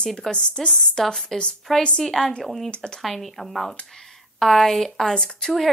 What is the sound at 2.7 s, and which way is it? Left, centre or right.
Speech, left.